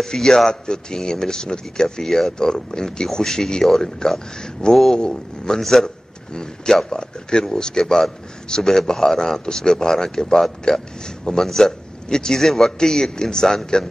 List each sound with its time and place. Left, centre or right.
0.0 s speech: centre
2.0 s speech: centre
2.3 s speech: centre
6.3 s speech: centre